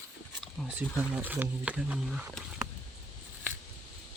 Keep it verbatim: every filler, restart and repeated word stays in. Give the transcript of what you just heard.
เอาสิมาเลาะเบิ่งอยู่แถวนี้วะ.